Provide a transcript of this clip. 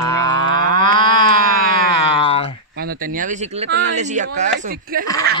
Cuando tenía bicicleta no le hacía caso.